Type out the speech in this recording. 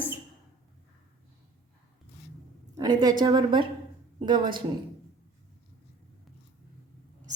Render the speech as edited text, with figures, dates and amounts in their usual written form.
आणि त्याच्याबरोबर गवसणी.